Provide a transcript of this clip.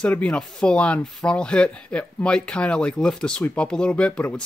Instead of being a full-on frontal hit, it might kind of like lift the sweep up a little bit, but it would